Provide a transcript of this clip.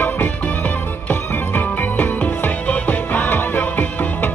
Cinco de Mayo.